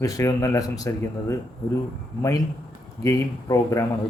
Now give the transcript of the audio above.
വിഷയമൊന്നല്ല സംസാരിക്കുന്നത്, ഒരു mind game പ്രോഗ്രാമാണ്.